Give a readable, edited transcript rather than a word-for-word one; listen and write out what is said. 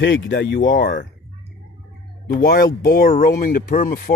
Pig that you are. The wild boar roaming the permafrost.